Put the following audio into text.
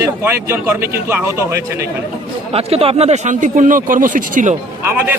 কয়েকজন কর্মী কিন্তু আহত হয়েছেন এখানে। আজকে তো আপনাদের শান্তিপূর্ণ কর্মসূচি ছিল। আমাদের।